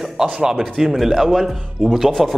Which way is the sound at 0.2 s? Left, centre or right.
Centre.